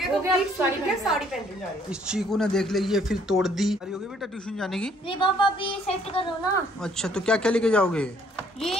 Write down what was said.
हो गया, साड़ी पहन के जा रही हूँ। इस चीकू ने देख ली, ये फिर तोड़ दी। अरे होगी बेटा ट्यूशन जाने की? नहीं पापा, अभी सेट करो ना। अच्छा, तो क्या क्या लेके जाओगे? ये।